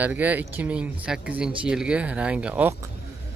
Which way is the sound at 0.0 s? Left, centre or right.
Centre.